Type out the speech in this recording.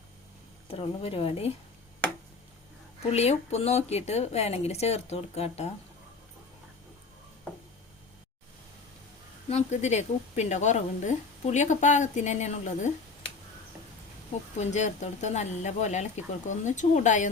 ഇത്രയുള്ള പരിപാടി. പുളിയും ഉപ്പും നോക്കിയിട്ട് വേണമെങ്കിൽ ചേർത്ത് കൊടുക്കാം കേട്ടോ. നമുക്കിതിലേക്ക് ഉപ്പിന്റെ കുറവുണ്ട്. പുളിയൊക്കെ പാകത്തിന് തന്നെയാണുള്ളത്. ഉപ്പും ചേർത്ത് കൊടുത്ത് നല്ല പോലെ ഇളക്കി കൊടുക്കുക. ഒന്ന് ചൂടായി.